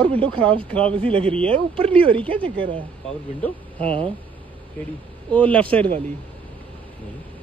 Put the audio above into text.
और विंडो खराब खराब सी लग रही है, ऊपर नहीं हो रही, क्या चक्कर है? Power window? हाँ। केड़ी? वो लेफ्ट साइड वाली। नहीं।